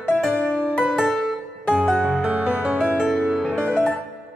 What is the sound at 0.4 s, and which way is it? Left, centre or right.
Music, left.